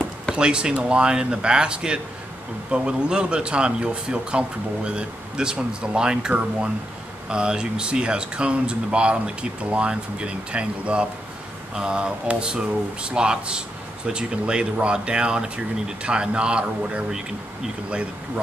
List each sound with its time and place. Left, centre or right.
0.4 s speech: centre